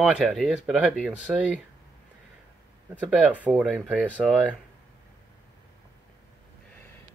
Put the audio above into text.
Light out here, but I hope you can see. It's about 14 psi.